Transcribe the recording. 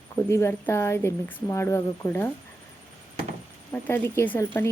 ಕುದಿ ಬರ್ತಾ ಇದೆ ಮಿಕ್ಸ್ ಮಾಡುವಾಗ ಕೂಡ. ಮತ್ತು ಅದಕ್ಕೆ ಸ್ವಲ್ಪ.